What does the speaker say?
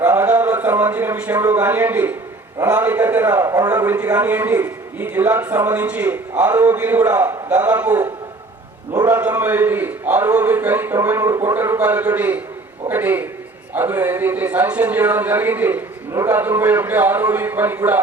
రహదారులకు సంబంధించిన విషయంలో కానివ్వండి, ప్రణాళికేతర పనుల గురించి కానివ్వండి, ఈ జిల్లాకు సంబంధించి ఆర్ఓబీలు కూడా దాదాపు 195 ఆర్ఓబీ పని 93 కోట్ల రూపాయలతోటి ఒకటి ఏదైతే శాంక్షన్ చేయడం జరిగింది. 191 ఆర్ఓబీ పని కూడా.